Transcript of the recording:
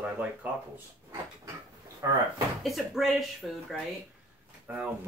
I like cockles. All right. It's a British food, right? Oh,